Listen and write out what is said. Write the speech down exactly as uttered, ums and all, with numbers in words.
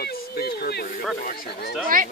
It's big as cardboard. I got the box here. They're all the same.